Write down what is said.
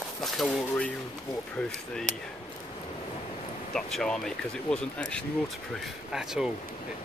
Lucky I waterproofed the Dutch Army because it wasn't actually waterproof at all. It